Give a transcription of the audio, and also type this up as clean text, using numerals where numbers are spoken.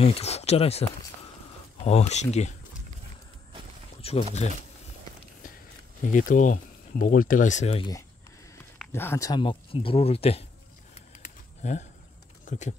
이렇게 훅 자라있어. 신기해. 고추가 보세요. 이게 또 먹을 때가 있어요. 이게 한참 막 물 오를 때, 예? 그렇게.